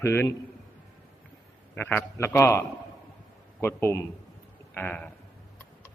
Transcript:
พื้น นะครับ แล้วก็ กดปุ่ม